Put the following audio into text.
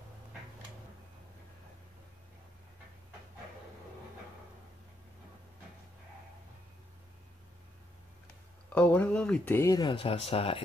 Oh, what a lovely day it is outside.